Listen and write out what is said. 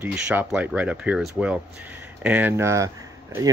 shop light right up here as well. And you